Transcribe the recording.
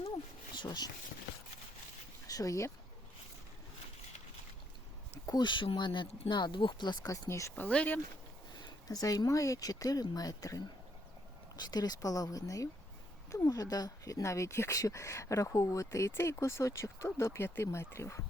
Ну, що ж, що є? Кущ у мене на двохплоскосній шпалері займає 4 метри. 4,5. То може, да, навіть якщо рахувати і цей кусочок, то до 5 метрів.